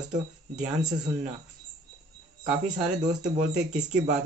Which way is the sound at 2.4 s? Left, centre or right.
Right.